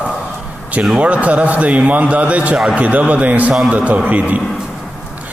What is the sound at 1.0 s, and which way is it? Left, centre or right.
A man's voice, right.